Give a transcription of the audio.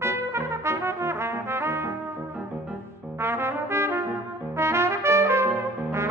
(no speech)